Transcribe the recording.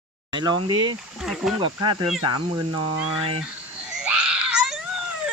ไหนลองดิ ให้คุ้มกับค่าเทอม30,000หน่อย